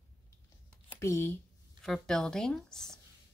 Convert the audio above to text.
B for buildings.